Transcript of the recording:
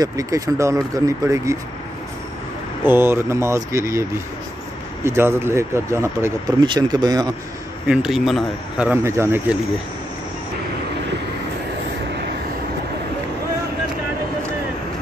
Application download करनी पड़ेगी और नमाज के लिए भी इजाज़त लेकर जाना पड़ेगा। परमिशन के बगैर एंट्री मना है हरम में जाने के लिए।